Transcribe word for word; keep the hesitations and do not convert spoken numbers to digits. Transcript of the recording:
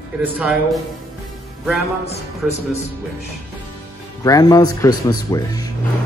It is titled, Grandma's Christmas Wish. Grandma's Christmas Wish.